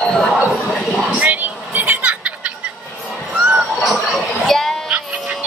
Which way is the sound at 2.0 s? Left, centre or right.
Right.